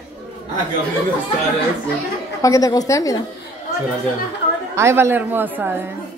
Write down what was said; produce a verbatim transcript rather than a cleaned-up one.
Ah, qué bonito está eso. Para que te acosté, mira. ¿Será que? Ay, vale hermosa, eh.